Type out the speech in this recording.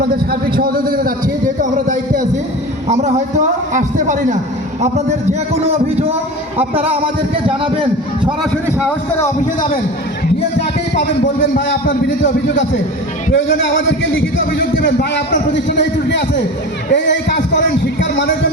আপনাদের সার্বিক সহযোগিতা যাচ্ছি, যেহেতু আমরা দায়িত্বে আছি, আমরা হয়তো আসতে পারি না। আপনাদের যে কোনো অভিযোগ আপনারা আমাদেরকে জানাবেন, সরাসরি সাহস করে অফিসে যাবেন, গিয়ে যাকেই পাবেন বলবেন ভাই আপনার বিরুদ্ধে অভিযোগ আছে, প্রয়োজনে আমাদেরকে লিখিত অভিযোগ দেবেন, ভাই আপনার প্রতিষ্ঠানে এই ত্রুটি আছে, এই এই কাজ করেন শিক্ষার মানের জন্য।